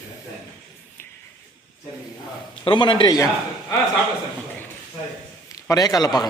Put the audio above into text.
ரொம்ப நன்றி ஐயா. சாப்பிட்டேன் சார். வரே காலைல பார்க்கலாம்.